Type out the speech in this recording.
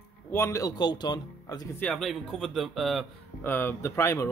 One little coat on. As you can see, I've not even covered the primer.